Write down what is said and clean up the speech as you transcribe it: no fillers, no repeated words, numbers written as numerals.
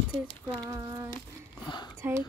Is from. Take.